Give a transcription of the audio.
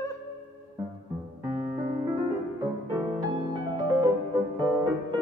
(no speech)